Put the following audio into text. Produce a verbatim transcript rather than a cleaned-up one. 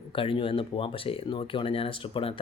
കഴിഞ്ഞു എന്ന് പോവാം. പക്ഷേ നോക്കിയോണം, ഞാൻ സ്ട്രിപ്പ് ഇടാൻ.